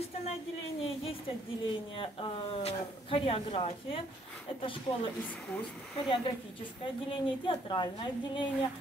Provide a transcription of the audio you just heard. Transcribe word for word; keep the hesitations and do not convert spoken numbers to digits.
Отделение, есть отделение э, хореография, это школа искусств, хореографическое отделение, театральное отделение.